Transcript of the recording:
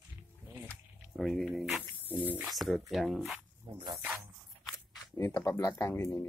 Oh, ini serut yang belakang. Ini tapak belakang ini.